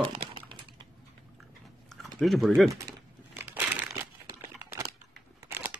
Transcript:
These are pretty good.